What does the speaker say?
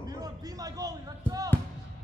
Miro, be my goalie. Let's go.